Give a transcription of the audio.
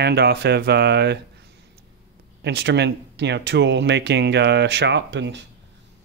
Off of instrument, tool making shop, and.